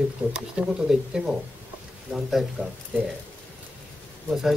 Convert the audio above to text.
クトって一言で言っても何タイプかあって、最